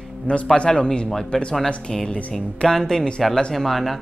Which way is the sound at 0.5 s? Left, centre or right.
Left.